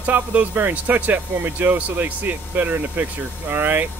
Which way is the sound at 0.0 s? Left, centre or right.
Right.